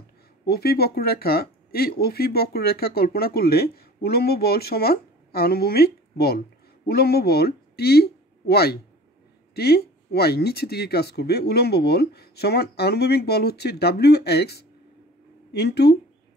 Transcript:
ওপি বক্ররেখা, এই ওপি বক্ররেখা কল্পনা করলে উলম্ব বল সমান আনুভূমিক বল। উলম্ব বল TY, TY নিচের দিকে কাজ করবে, উলম্ব বল সমান আনুভূমিক বল হচ্ছে WX into.